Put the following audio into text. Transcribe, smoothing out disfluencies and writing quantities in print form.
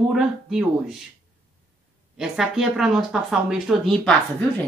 De hoje. Essa aqui é pra nós passar o mês todinho e passa, viu, gente?